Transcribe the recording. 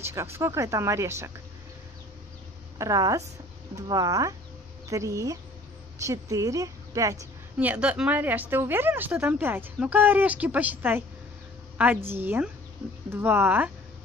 Сколько там орешек? Раз, два, три, четыре, пять. Нет, да, Маряш, ты уверена, что там 5? Ну-ка орешки посчитай. 1, 2,